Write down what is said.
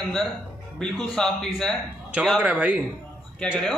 अंदर बिल्कुल साफ पीस है। चमक रहा है भाई। क्या कह रहे हो?